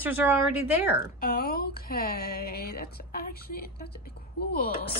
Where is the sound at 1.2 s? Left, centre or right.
Left.